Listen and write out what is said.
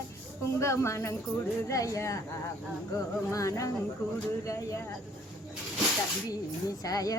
உங்க மனம் கூடுதையா, உங்க மனம் கூடுதையா, தம்பி மிசாய.